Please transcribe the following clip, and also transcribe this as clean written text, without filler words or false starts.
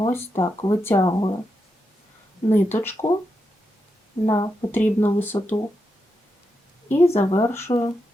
Ось так витягую ниточку на потрібну висоту і завершую.